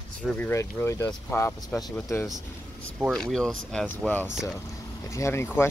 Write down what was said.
This ruby red really does pop, especially with those sport wheels as well. So if you have any questions,